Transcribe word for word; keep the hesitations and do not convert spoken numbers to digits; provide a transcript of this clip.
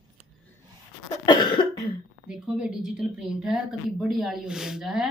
देखो वे digital print है, कति बड़ी आली ऑर्गेंजा है।